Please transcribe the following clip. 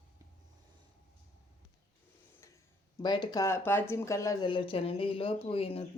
బయట పాజ్యం కల్లా చల్లొచ్చానండి. ఈ లోపు ఈయన.